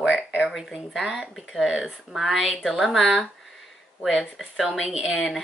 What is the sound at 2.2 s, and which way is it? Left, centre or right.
Speech, centre.